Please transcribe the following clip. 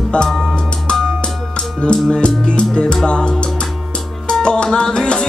Pas, ne me quittez pas. On a vu.